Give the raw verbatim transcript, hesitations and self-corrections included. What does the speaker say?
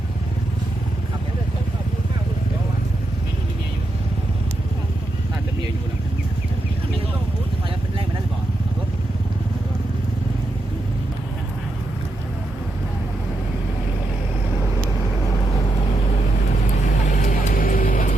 น่าจะมีอายุนะ เป็นแรงไปนั่นเลยบอก